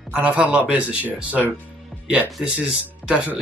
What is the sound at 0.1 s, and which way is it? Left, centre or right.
Speech, right.